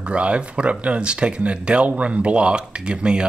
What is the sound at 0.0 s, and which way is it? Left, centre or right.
Speech, right.